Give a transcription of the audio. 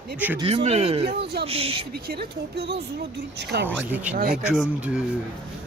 Bir şey değil mi? Sana hediye alacağım demişti bir kere. Torpidodan zurna durup çıkarmıştı. Halik ne gömdü.